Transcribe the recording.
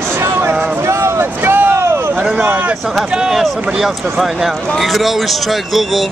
I don't know. I guess I'll have to ask somebody else to find out. You could always try Google.